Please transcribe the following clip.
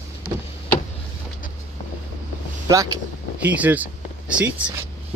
Black heated seats.